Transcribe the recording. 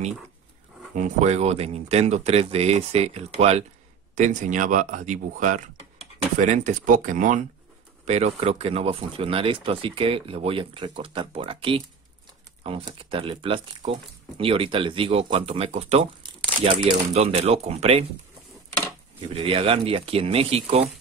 Un juego de Nintendo 3DS, el cual te enseñaba a dibujar diferentes Pokémon, pero creo que no va a funcionar esto, así que le voy a recortar por aquí. Vamos a quitarle el plástico y ahorita les digo cuánto me costó. Ya vieron dónde lo compré. Librería Gandhi aquí en México.